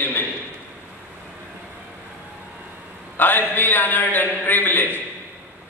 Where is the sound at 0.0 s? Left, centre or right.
Left.